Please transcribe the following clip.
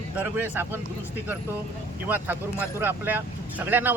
दरवेळेस आपण दुरुस्ती करतो किंवा थातूर मातूर आपल्या सगळ्यांना.